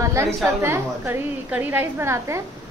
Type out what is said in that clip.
Lunch करते हैं, कड़ी राइस बनाते हैं।